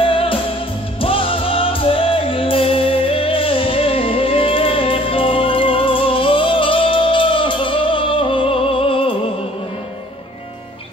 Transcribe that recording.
(no speech)